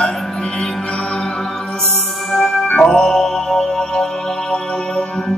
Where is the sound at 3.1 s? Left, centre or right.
Centre.